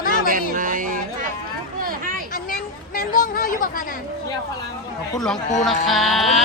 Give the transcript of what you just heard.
แบนไหม อันแมนแมนว่องเฮาอยู่บ่คะน่ะ ขอบคุณหลวงปู่นะคะ